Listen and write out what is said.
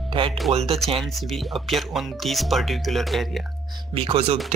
that all the chains will appear on this particular area. Because of